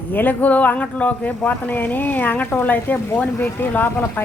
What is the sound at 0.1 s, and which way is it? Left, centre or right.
Speech, left.